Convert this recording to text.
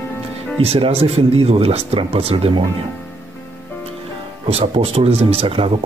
Y serás defendido de las trampas del demonio. Los apóstoles de mi Sagrado